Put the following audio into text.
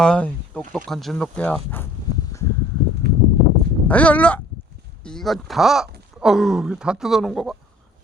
똑똑한 진돗개야. 아이, 일로. 이거 다, 어우, 다 뜯어놓은 거 봐.